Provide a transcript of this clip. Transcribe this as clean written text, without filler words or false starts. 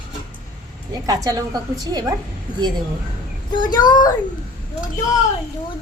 কাঁচা লঙ্কা কুচি এবার দিয়ে দেবো।